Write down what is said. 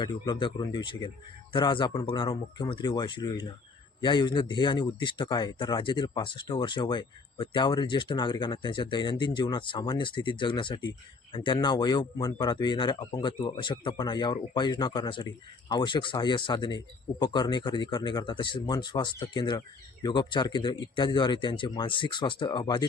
उपलब्ध करून देऊ शकेल. तर आज आपण बघणार आहोत मुख्यमंत्री वयोश्री योजना. या योजनेत ध्येय आणि उद्दिष्ट काय आहे? तर राज्यातील 65 वर्ष वय व त्यावरील ज्येष्ठ नागरिकांना त्यांच्या दैनंदिन जीवनात सामान्य स्थितीत जगण्यासाठी आणि त्यांना वयोमानपरत्वे येणाऱ्या अपंगत्व, अशक्तपणा यावर उपाययोजना करण्यासाठी आवश्यक सहाय्य साधने, उपकरणे खरेदी करण्याकरता, तसेच मन स्वास्थ्य केंद्र, योगोपचार केंद्र इत्यादीद्वारे त्यांचे मानसिक स्वास्थ्य अबाधित.